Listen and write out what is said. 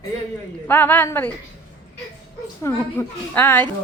വാ വാ എന്ന് പറയും. ആ.